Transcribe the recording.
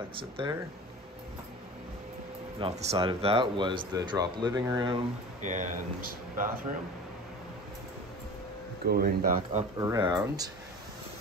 Exit there. And off the side of that was the drop living room and bathroom. Going back up around.